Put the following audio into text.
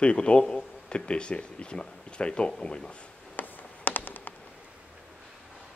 ということを徹底していきたいと思います。